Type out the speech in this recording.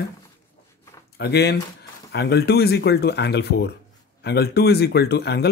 Again angle 2 is equal to angle 4, angle 2 is equal to angle